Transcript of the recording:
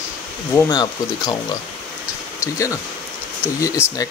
वो मैं आपको दिखाऊंगा, ठीक है ना। तो ये स्नैक।